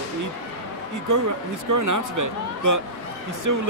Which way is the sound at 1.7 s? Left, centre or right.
Right.